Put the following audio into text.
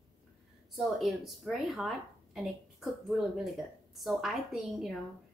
So it's very hot and it cooked really, really good. So I think, you know,